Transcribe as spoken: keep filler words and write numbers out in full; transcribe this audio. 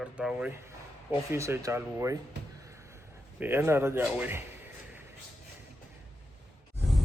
કરતા હોય, ઓફિસે ચાલુ હોય, એને રજા હોય.